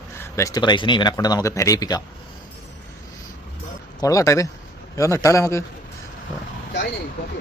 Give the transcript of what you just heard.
Best പ്രൈസിന് ഇവനെ കൊണ്ട് നമുക്ക് തരയിപ്പിക്കാം. കൊള്ളാട്ടെ ഇത്. ഇതൊന്ന് ഇട്ടാലേ നമുക്ക്.